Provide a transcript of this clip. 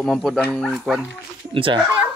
Man pod ang kwan. Unsa?